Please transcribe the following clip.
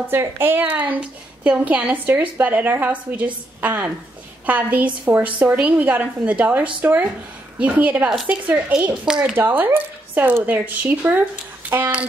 And film canisters, but at our house we just have these for sorting. We got them from the dollar store. You can get about 6 or 8 for $1, so they're cheaper and